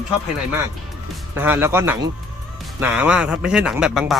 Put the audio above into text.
ชอบภายในมาก นะฮะแล้วก็หนัง หนามากครับไม่ใช่หนังแบบบางๆ